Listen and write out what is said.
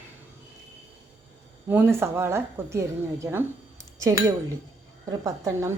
3 സവാള കൊത്തി അരിഞ്ഞ് വയ്ക്കണം. ചെറിയ ഉള്ളി ഒരു 10 എണ്ണം.